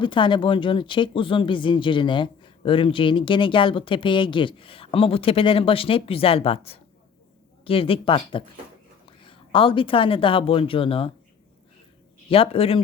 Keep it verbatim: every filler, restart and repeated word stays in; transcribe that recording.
Bir tane boncuğunu çek uzun bir zincirine, örümceğini. Gene gel bu tepeye gir. Ama bu tepelerin başına hep güzel bat. Girdik, battık. Al bir tane daha boncuğunu. Yap örümceğini.